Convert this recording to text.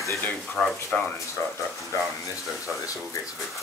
They don't crouch down and start ducking down, and this looks like this all gets a bit.